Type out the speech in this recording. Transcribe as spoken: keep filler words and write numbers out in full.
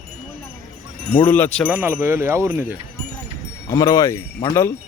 మూడు లక్షల నలభై వేలు. యా ఊరినిది? అమరవాయి మండల్.